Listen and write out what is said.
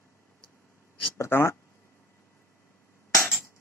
Shot pertama.